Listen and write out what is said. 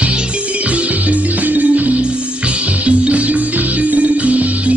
(no speech)